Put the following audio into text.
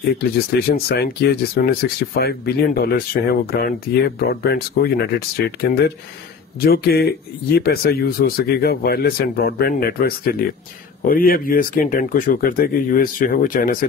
एक legislation sign की है जिसमें उन्होंने 65 बिलियन डॉलर्स जो है वो ग्रांट दिए है ब्रॉडबैंड्स को यूनाइटेड स्टेट के अंदर, जो कि ये पैसा यूज हो सकेगा wireless and broadband networks के लिए। और ये अब यूएस के इंटेंट को शो करता है कि यूएस जो है वो चाइना से।